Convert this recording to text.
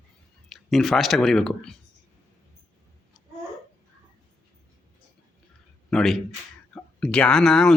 ನೀನು ಫಾಸ್ಟಾಗಿ ಬರೀಬೇಕು. ನೋಡಿ, ಜ್ಞಾನ.